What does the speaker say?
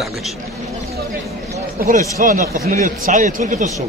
لحقتش. أخرى سخانه 8 9 تفرقت السوق.